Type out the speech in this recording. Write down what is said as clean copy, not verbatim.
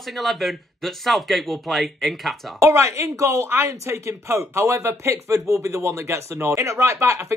11 that Southgate will play in Qatar. All right, in goal, I am taking Pope. However, Pickford will be the one that gets the nod. In at right back, I think